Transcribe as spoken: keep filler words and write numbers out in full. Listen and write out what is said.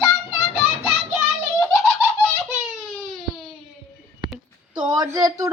জন্য বেঁচে গেলি। তোর যে তোর।